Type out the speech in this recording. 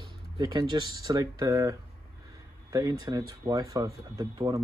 You can just select the internet Wi-Fi at the bottom.